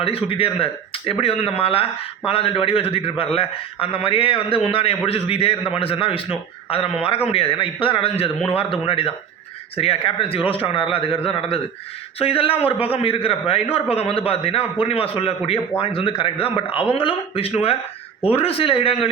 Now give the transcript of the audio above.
மாதிரி சுற்றிட்டே இருந்தார். எப்படி வந்து இந்த மாலா மாலான்னு சொல்லிட்டு வடிவை சுற்றிட்டு இருப்பார்ல, அந்த மாதிரியே வந்து முந்தானையை பிடிச்சி சுற்றிட்டே இருந்த மனுஷன் தான் விஷ்ணு. அதை நம்ம மறக்க முடியாது. ஏன்னா இப்போ தான் நடந்துச்சு, அது 3 வாரத்துக்கு முன்னாடி தான். சரியா? கேப்டன்சி ரோஸ்ட் ஆனார்ல, அதுக்கு தான் நடந்தது. ஸோ இதெல்லாம் ஒரு பக்கம் இருக்கிறப்ப இன்னொரு பக்கம் வந்து பார்த்தீங்கன்னா பூர்ணிமா சொல்லக்கூடிய பாயிண்ட்ஸ் வந்து கரெக்ட் தான். பட் அவங்களும் விஷ்ணுவை ஒரு சில இடங்களில்.